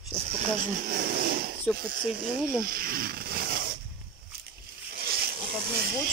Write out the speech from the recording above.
Сейчас покажу. Все подсоединили. От одной бочки.